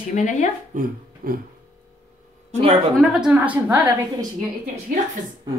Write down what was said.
Manaya? Wenni ɣa ǧan ɛacin nhar, ɣa itɛic gi leqfez.